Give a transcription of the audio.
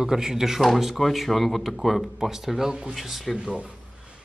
Короче, дешевый скотч, и он вот такой, поставлял кучу следов.